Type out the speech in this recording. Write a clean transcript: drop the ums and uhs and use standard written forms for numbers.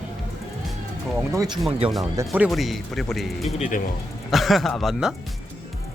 그 엉덩이 춤만 기억나는데? 뿌리뿌리 뿌리뿌리. 뿌리뿌리 데모. 아, 맞나?